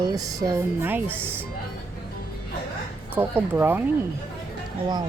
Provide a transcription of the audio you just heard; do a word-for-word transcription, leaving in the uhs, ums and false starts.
So nice. Coco brownie. Wow.